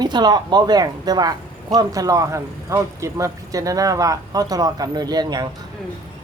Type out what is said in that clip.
มีทะเลาะเบาะแว้งแต่ว่าความทะเลาะหั่นเฮาเก็บมาพิจารณาว่าเฮาทะเลาะกันด้วยเรื่องหยัง อืม